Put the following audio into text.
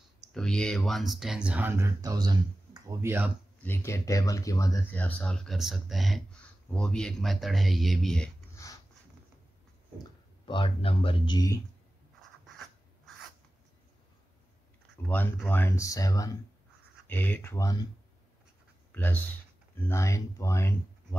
तो ये ones, tens, hundred, thousand वो भी आप लिख के टेबल की मदद से आप सॉल्व कर सकते हैं, वो भी एक मेथड है, ये भी है। Part number G 1.781 plus 9.